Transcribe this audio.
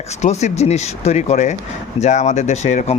Exclusive জিনিস তৈরি করে, যা আমাদের দেশে এরকম।